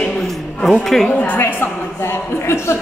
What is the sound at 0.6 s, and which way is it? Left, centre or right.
Speech, centre.